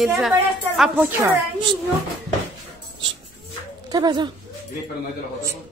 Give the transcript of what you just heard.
Irse a pochar. ¿Qué pasó?